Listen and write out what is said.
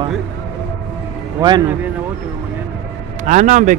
Bueno. Viene 8 de la mañana. Ah, no, hombre.